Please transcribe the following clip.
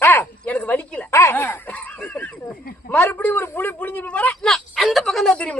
எனக்கு வலிக்கல. மறுபடியும் ஒரு புளி புளிஞ்சு போறேன், நான் அந்த பக்கம் தான் திரும்பி.